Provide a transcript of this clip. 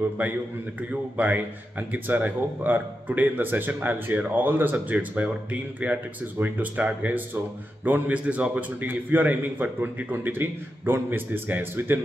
by you to you by Ankit sir. I hope today in the session I'll share all the subjects by our team. Kreatryx is going to start, guys. So don't miss this opportunity. If you are aiming for 2023, don't miss this, guys. Within